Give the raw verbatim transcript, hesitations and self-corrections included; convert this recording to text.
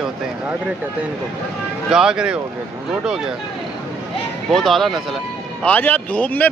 होते हैं। गागरे कहते हैं इनको। गागरे हो गए, गुड हो गया, बहुत आला नस्ल है। आज आप धूप में।